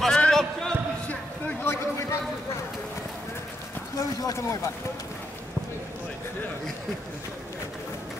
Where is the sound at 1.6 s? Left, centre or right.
Left.